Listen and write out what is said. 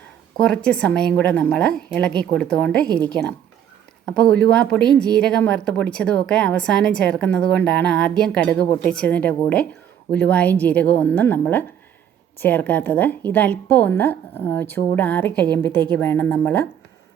കുറച്ച് സമയം കൂടെ നമ്മൾ ഇളക്കി കൊടുത്തുകൊണ്ട് ഇരിക്കണം. അപ്പോൾ ഉലുവാപ്പൊടിയും ജീരകം വറുത്ത് പൊടിച്ചതുമൊക്കെ അവസാനം ചേർക്കുന്നത് കൊണ്ടാണ് ആദ്യം കടുക് പൊട്ടിച്ചതിന്റെ കൂടെ ഉലുവായും ജീരകവും ഒന്നും നമ്മൾ ചേർക്കാത്തത്. ഇതല്പം ഒന്ന് ചൂടാറി കഴിയുമ്പോഴത്തേക്ക് വേണം നമ്മൾ.